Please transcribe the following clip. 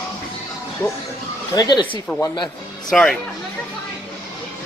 Oh, can I get a seat for one man? Sorry.